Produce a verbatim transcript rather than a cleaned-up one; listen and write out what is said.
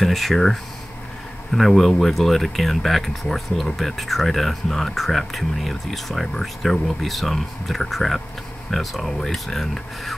Finish here, and I will wiggle it again back and forth a little bit to try to not trap too many of these fibers. There will be some that are trapped as always, and